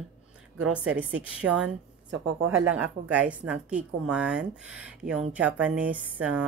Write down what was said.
Grocery section. So, kukuha lang ako guys ng Kikkoman, yung Japanese.